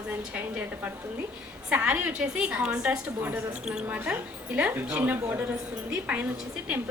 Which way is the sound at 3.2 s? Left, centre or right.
Right.